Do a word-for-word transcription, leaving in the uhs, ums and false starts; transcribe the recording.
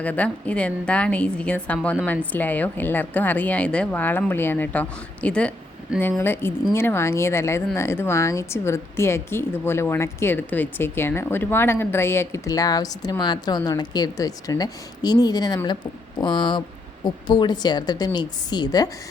സ്വാഗതം. ഇതെന്താണ് ഈ ഇരിക്കുന്ന സംഭവം എന്ന് മനസ്സിലായോ? എല്ലാവർക്കും അറിയാം, ഇത് വാളംപുളിയാണ് കേട്ടോ. ഇത് ഞങ്ങൾ ഇങ്ങനെ വാങ്ങിയതല്ല, ഇത് ഇത് വാങ്ങിച്ച് വൃത്തിയാക്കി ഇതുപോലെ ഉണക്കിയെടുത്ത് വെച്ചേക്കാണ്. ഒരുപാട് അങ്ങ് ഡ്രൈ ആക്കിയിട്ടില്ല, ആവശ്യത്തിന് മാത്രം ഒന്ന് ഉണക്കിയെടുത്ത് വെച്ചിട്ടുണ്ട്. ഇനി ഇതിനെ നമ്മൾ ഉപ്പ് കൂടി ചേർത്തിട്ട് മിക്സ് ചെയ്ത്.